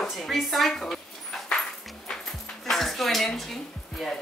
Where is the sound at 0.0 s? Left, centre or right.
Centre.